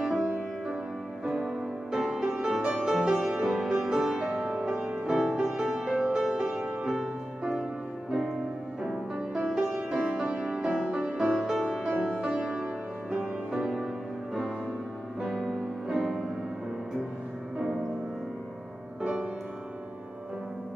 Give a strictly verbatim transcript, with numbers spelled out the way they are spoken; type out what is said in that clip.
(no speech)